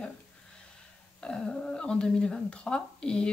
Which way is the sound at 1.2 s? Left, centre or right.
Centre.